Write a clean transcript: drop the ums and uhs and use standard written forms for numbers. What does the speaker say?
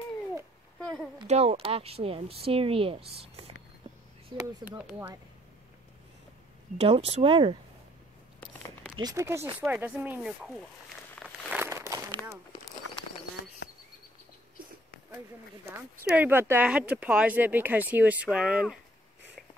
Don't, actually, I'm serious. Serious about what? Don't swear. Just because you swear doesn't mean you're cool. I know. Dumbass. Are you gonna go down? Sorry about that. I had to pause it because he was swearing.